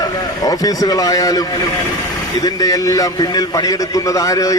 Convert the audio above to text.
ഓഫീസുകളായാലും ഇതിന്റെ എല്ലാം പിന്നിൽ പണിയെടുക്കുന്നത് ആര്?